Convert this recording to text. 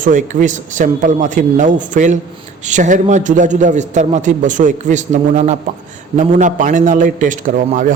221 સેમ્પલમાંથી 9 fail. શહેરમાં જુદા જુદા વિસ્તારમાંથી 221 નમૂના પાણીના લઈ ટેસ્ટ કરવામાં આવ્યા.